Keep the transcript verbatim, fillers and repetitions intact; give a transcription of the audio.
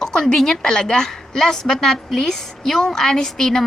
Convenient talaga. Last but not least, yung honesty na.